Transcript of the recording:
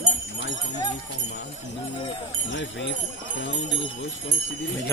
Mas vamos informar no evento para onde os bois estão se dirigindo.